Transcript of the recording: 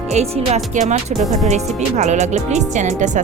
এই ছিল আজকে আমার ছোটোখাটো রেসিপি। ভালো লাগলে প্লিজ চ্যানেলটা।